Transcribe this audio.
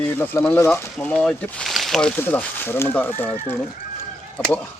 Seedless ലെമണിലിതാ നന്നായിട്ട് പഴുത്തിട്ട് ഇതാ ഒരെണ്ണം താഴ്ത്തു വീണു. അപ്പോൾ